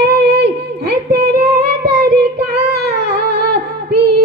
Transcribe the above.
है तेरे दर का।